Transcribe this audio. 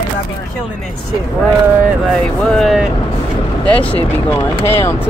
I be killing that shit, right? What? Like what? That shit be going ham too.